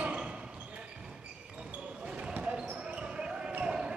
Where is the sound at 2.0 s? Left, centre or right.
Right.